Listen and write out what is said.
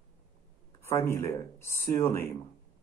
Фамилия. Surname.